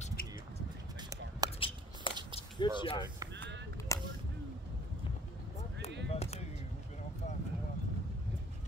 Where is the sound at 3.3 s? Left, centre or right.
Right.